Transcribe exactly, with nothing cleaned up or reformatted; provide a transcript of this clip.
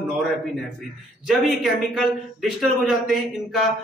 Norepinephrine. जब ये chemical disturb हो जाते हैं, इनका।